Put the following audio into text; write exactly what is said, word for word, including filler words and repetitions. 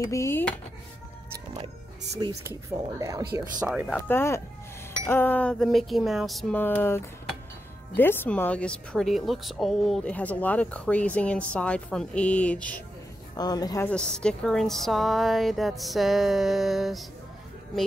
Maybe. Oh, my sleeves keep falling down here. Sorry about that. Uh, the Mickey Mouse mug. This mug is pretty. It looks old. It has a lot of crazing inside from age. Um, it has a sticker inside that says